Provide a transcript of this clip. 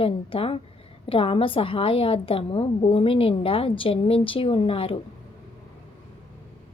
వీరంతా రామసహాయార్థము భూమినిండ జన్మించియున్నారు.